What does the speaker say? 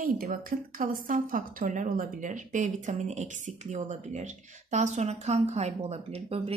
Neydi bakın? Kalıtsal faktörler olabilir. B vitamini eksikliği olabilir. Daha sonra kan kaybı olabilir. Böbrek